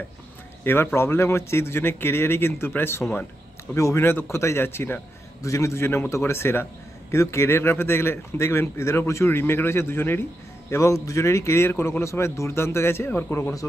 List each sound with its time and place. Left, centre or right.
0.9 s a man's voice: left
5.4 s a man's voice: left
10.7 s a man's voice: left